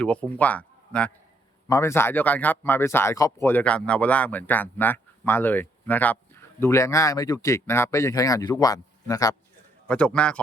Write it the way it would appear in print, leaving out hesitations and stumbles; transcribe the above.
ถือว่าคุ้มกว่านะ มาเป็นสายเดียวกันครับ มาเป็นสายครอบครัวเดียวกันนาวาร่าเหมือนกันนะ มาเลยนะครับ ดูแลง่ายไม่จุกจิกนะครับเป้ยังใช้งานอยู่ทุกวันนะครับ กระจกหน้าของ